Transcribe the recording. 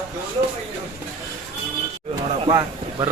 ನೋಡಪ್ಪ.